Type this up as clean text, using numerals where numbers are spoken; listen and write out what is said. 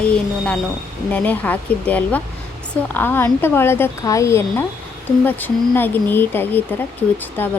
ಏನು ನಾನು ನೆನೆ ಹಾಕಿದ್ದೆ ಅಲ್ವಾ, ಸೊ ಆ ಅಂಟವಾಳದ ಕಾಯಿಯನ್ನು ತುಂಬ ಚೆನ್ನಾಗಿ ನೀಟಾಗಿ ಈ ಥರ ಕಿವುಚ್ತಾ.